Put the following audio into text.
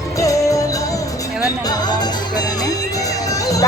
ఎవరినన్నా రౌండ్ వేసుకోరని.